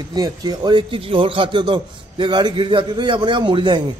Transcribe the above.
इतनी अच्छी है। और एक चीज़ और खाते हो तो ये गाड़ी गिर जाती है तो ये अपने आप मुड़ जाएंगे।